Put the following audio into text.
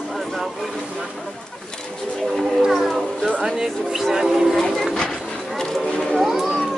Dur anneciğim.